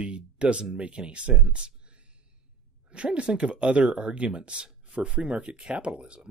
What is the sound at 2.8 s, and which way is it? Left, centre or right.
Speech, right.